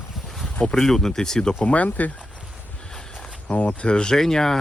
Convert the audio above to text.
Оприлюднити всі документи. От, Женя.